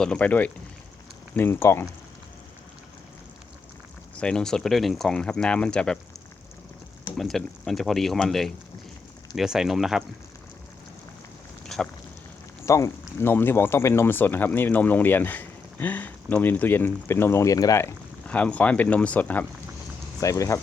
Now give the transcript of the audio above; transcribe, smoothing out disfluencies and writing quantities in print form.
ดลงไปด้วย หนึ่งกล่อง ใส่นมสดไปด้วยหนึ่งกล่องครับ น้ำมันจะแบบ มันจะพอดีของมันเลย เดี๋ยวใส่นมนะครับ ครับ ต้องนมที่บอกต้องเป็นนมสดนะครับ นี่เป็นนมโรงเรียน นมอยู่ในตู้เย็นเป็นนมโรงเรียนก็ได้ครับ ขอให้เป็นนมสดนะครับ ใส่ไปเลยครับ